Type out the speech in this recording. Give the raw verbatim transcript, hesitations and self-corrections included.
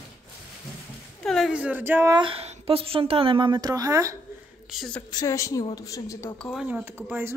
Telewizor działa. Posprzątane mamy trochę. Jak się tak przejaśniło tu wszędzie dookoła, nie ma tego bajzlu.